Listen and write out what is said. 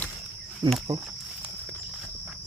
Nako.